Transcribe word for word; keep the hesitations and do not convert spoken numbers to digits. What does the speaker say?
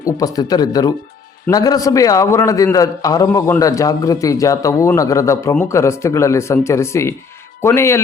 ಉಪಸ್ಥಿತರಿದ್ದರು. ನಗರಸಭೆಯ ಆವರಣದಿಂದ ಆರಂಭಗೊಂಡ ಜಾಗೃತಿ ಜಾಥಾವು ನಗರದ ಪ್ರಮುಖ ರಸ್ತೆಗಳಲ್ಲಿ ಸಂಚರಿಸಿ ಕೊನೆಯಲ್ಲಿ.